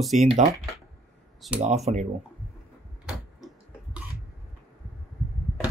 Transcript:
Same தான். So இதை of பண்ணிடுவோம்.